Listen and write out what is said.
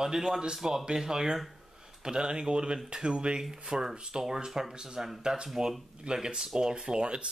I did want this to go a bit higher, but then I think it would have been too big for storage purposes, and that's wood, like it's all floor, it's